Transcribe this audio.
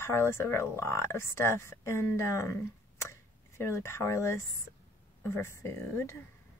Powerless over a lot of stuff, and I feel really powerless over food.